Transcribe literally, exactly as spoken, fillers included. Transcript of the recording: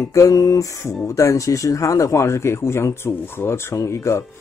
跟斧，但其实它的话是可以互相组合成一个。